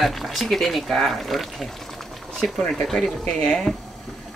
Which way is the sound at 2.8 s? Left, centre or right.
Centre.